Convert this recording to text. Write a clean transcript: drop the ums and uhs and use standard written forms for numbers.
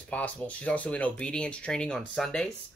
Possible. She's also in obedience training on Sundays.